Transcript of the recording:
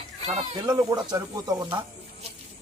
తన పిల్లలు కూడా చనిపోతూ ఉన్నా.